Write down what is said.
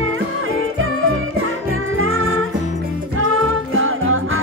を描いたから。心。